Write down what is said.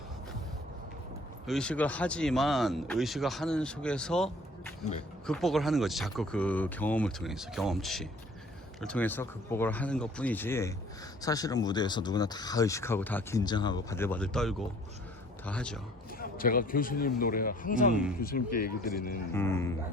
의식을 하지만 의식을 하는 속에서 극복을 하는 거지. 자꾸 그 경험을 통해서, 경험치를 통해서 극복을 하는 것 뿐이지 사실은 무대에서 누구나 다 의식하고 다 긴장하고 바들바들 떨고 다 하죠. 제가 교수님 노래 항상 교수님께 얘기 드리는.